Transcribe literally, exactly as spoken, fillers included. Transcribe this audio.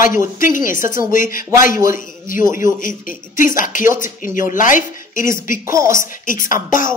You're thinking a certain way, why you are, you, you, it, it, things are chaotic in your life. It is because it's about